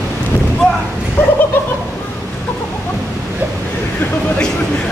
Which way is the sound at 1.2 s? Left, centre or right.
Left.